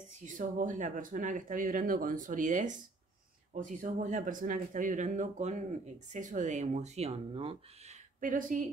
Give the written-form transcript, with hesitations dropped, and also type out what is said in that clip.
Si sos vos la persona que está vibrando con solidez o si sos vos la persona que está vibrando con exceso de emoción, ¿no? Pero sí.